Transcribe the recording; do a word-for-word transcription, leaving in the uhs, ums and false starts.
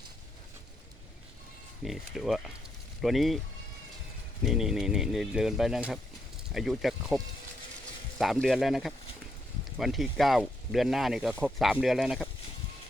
นี่ตัว ตัวนี้ นี่นี่นี่นี่นี่เดินไปนะครับ อายุจะครบ สามเดือนแล้วนะครับ วันที่เก้าเดือนหน้านี่ก็ครบสามเดือนแล้วนะครับ